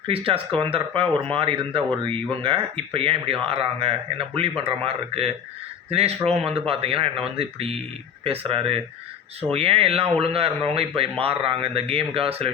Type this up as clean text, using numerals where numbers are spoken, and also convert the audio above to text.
Free ஸ்டார்ஸ்க்கு வந்தப்ப ஒரு மாதிரி இருந்த ஒரு இவங்க இப்போ ஏன் இப்படி ஆடுறாங்க, என்ன புள்ளி பண்ணுற மாதிரி இருக்குது. தினேஷ் ப்ரோவும் வந்து பார்த்தீங்கன்னா என்னை வந்து இப்படி பேசுகிறாரு. ஸோ ஏன் எல்லாம் ஒழுங்காக இருந்தவங்க இப்போ மாறுறாங்க, இந்த கேமுக்காக சில.